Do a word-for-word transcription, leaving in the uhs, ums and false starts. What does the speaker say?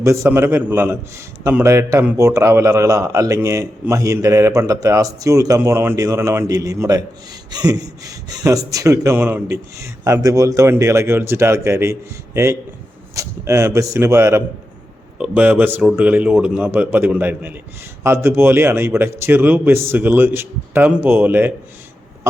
Bus സമരം വരുമ്പോഴാണ് നമ്മുടെ ടെമ്പോ ട്രാവലറുകളാ അല്ലെങ്കിൽ മഹീന്ദ്രയുടെ പണ്ടത്തെ അസ്ഥി ഒഴുക്കാൻ പോണ വണ്ടി എന്ന് പറയുന്ന വണ്ടിയില്ലേ, നമ്മുടെ അസ്ഥി ഒഴുക്കാൻ പോണ വണ്ടി, അതുപോലത്തെ വണ്ടികളൊക്കെ വിളിച്ചിട്ട് ആൾക്കാർ ബസ്സിന് പകരം ബസ് റൂട്ടുകളിൽ ഓടുന്ന പതിവുണ്ടായിരുന്നില്ലേ. അതുപോലെയാണ് ഇവിടെ ചെറു ബസ്സുകൾ ഇഷ്ടം പോലെ.